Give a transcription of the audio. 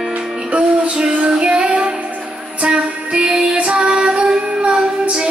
이 우주의 작디 작은 먼지.